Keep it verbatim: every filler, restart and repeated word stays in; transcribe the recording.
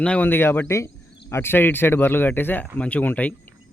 చిన్నగా ఉంది కాబట్టి అటు సైడ్ ఇటు సైడ్ బర్రెలు కట్టేసి మంచిగా ఉంటాయి.